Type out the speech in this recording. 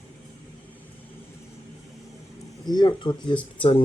І тут є спеціальний.